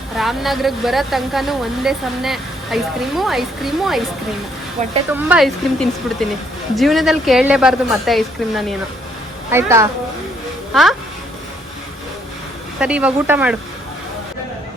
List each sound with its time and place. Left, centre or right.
0.2 s speech: centre
4.8 s speech: right
5.1 s a woman's voice: centre
12.8 s speech: centre